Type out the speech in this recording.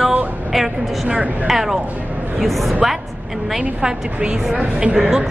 No air conditioner at all. You sweat in 95 degrees and you look